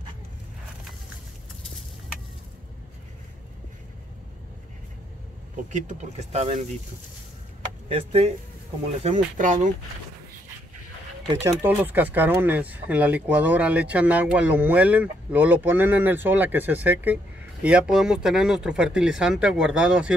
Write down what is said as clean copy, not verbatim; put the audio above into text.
Poquito porque está bendito. Este, como les he mostrado, le echan todos los cascarones en la licuadora, le echan agua, lo muelen, luego lo ponen en el sol a que se seque y ya podemos tener nuestro fertilizante guardado así.